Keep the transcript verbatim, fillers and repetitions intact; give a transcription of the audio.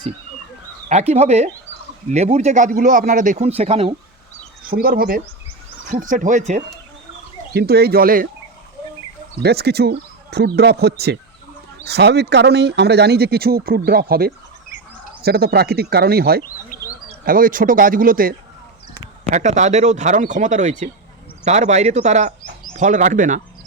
একইভাবে লেবুর যে গাছগুলো আপনারা দেখুন, সেখানেও সুন্দরভাবে ফ্রুট সেট হয়েছে, কিন্তু এই জলে বেশ কিছু ফ্রুট ড্রপ হচ্ছে। স্বাভাবিক কারণেই আমরা জানি যে কিছু ফ্রুট ড্রপ হবে, সেটা তো প্রাকৃতিক কারণেই হয়। এবং এই ছোটো গাছগুলোতে একটা তাদেরও ধারণ ক্ষমতা রয়েছে, তার বাইরে তো তারা ফল রাখবে না।